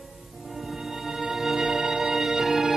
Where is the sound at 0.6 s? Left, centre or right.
Centre.